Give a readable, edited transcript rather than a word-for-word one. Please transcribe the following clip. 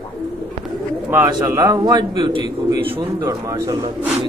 মাশাআল্লাহ, white beauty খুবই সুন্দর মাশাআল্লাহ, খুবই।